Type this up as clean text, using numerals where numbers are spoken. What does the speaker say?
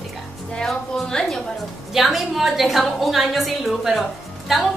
Ya llevamos por un año, pero... Ya mismo llegamos un año sin luz, pero estamos